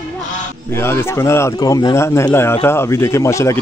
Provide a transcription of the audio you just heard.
यार इसको ना रात को हमने ना नहलाया था, अभी देखे माशाल्लाह।